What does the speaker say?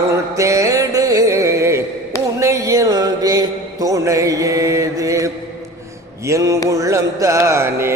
தேடு உனையின்றி துணையேது என் உள்ளம் தானே.